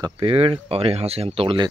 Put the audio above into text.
का पेड़, और यहाँ से हम तोड़ लेते।